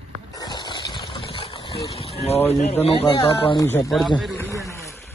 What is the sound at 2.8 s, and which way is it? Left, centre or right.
Speech, centre.